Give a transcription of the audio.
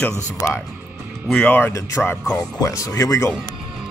Other survive. We are the Tribe Called Quest. So here we go.